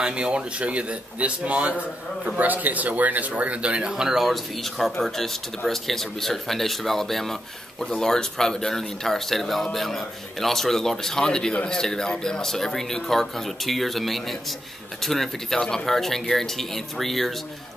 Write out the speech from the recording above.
I wanted to show you that this month for Breast Cancer Awareness, we're going to donate $100 for each car purchase to the Breast Cancer Research Foundation of Alabama. We're the largest private donor in the entire state of Alabama, and also we're the largest Honda dealer in the state of Alabama. So every new car comes with 2 years of maintenance, a 250,000 mile powertrain guarantee, and 3 years